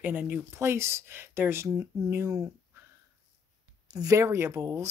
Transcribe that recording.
in a new place. There's new variables.